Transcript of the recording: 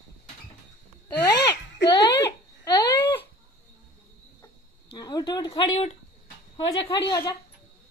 ओए ओए ओए, उठ उठ, खड़ी उठ, हो जा, खड़ी हो जा।